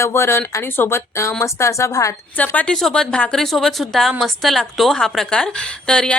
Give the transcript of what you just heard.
वरण आणि सोबत मस्त असा भात, चपातीसोबत भाकरीसोबत सुद्धा मस्त लागतो हा प्रकार. तर या.